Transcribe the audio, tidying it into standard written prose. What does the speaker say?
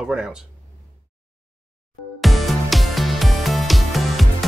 Over and out.